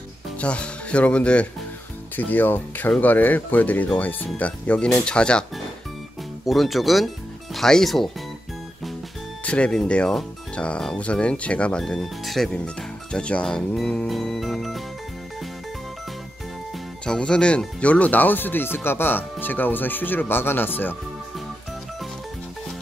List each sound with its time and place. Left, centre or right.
0.4 s speech: centre
6.4 s speech: centre
9.4 s speech: centre
11.8 s speech: centre
12.5 s speech: centre
17.0 s speech: centre